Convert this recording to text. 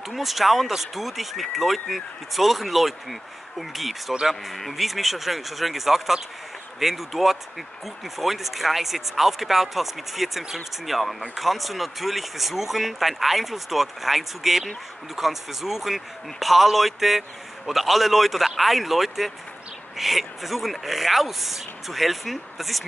Du musst schauen, dass du dich mit solchen Leuten umgibst, oder? Und wie es mich so schön gesagt hat, wenn du dort einen guten Freundeskreis jetzt aufgebaut hast mit 14, 15 Jahren, dann kannst du natürlich versuchen, deinen Einfluss dort reinzugeben und du kannst versuchen, ein paar Leute oder alle Leute oder ein Leute versuchen rauszuhelfen. Das ist